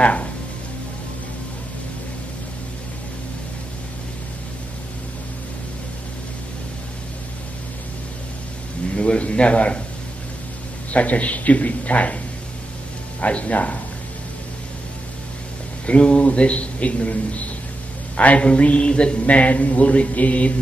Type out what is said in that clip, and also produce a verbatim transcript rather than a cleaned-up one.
There was never such a stupid time as now. Through this ignorance, I believe that men will regain.